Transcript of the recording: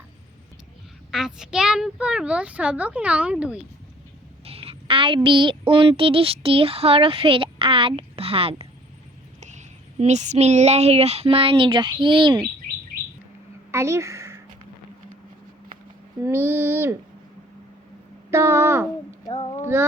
আজকে আমি পড়ব সবক নং 2। আরবি 29টি হরফের 8 ভাগ। বিসমিল্লাহির রহমানির রহিম। আলিফ, মিম, ত, র।